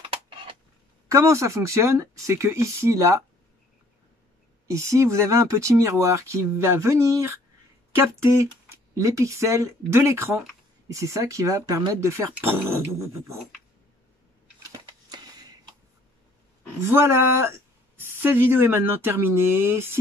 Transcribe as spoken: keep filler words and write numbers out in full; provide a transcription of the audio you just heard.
Comment ça fonctionne? C'est que ici, là, ici, vous avez un petit miroir qui va venir capter les pixels de l'écran. Et c'est ça qui va permettre de faire... Voilà, cette vidéo est maintenant terminée. Si